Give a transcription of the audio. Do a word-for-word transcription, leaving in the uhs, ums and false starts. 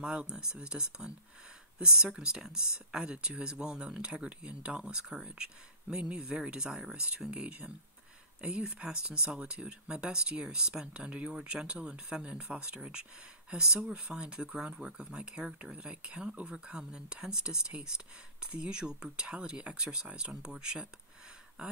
Mildness of his discipline. This circumstance, added to his well-known integrity and dauntless courage, made me very desirous to engage him. A youth passed in solitude, my best years spent under your gentle and feminine fosterage, has so refined the groundwork of my character that I cannot overcome an intense distaste to the usual brutality exercised on board ship. I.